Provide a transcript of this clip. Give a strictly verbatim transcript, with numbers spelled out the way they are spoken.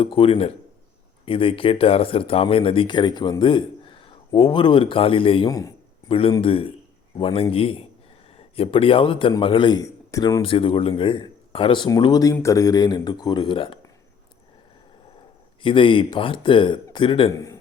கூறினர். இதை கேட்ட அரசர் தாமே நதிக்கரைக்கு வந்து ஒவ்வொருவர் காலிலேயும் விழுந்து வணங்கி, எப்படியாவது தன் மகளை திருமணம் செய்து கொள்ளுங்கள், அரசு முழுவதையும் தருகிறேன் என்று கூறுகிறார். இதை பார்த்த திருடன்.